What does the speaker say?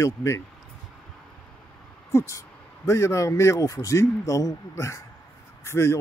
Mee. Goed, wil je daar meer over zien, dan wil je.